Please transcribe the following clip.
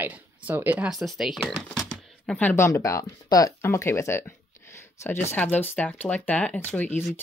So it has to stay here. I'm kind of bummed about, but I'm okay with it. So I just have those stacked like that. It's really easy to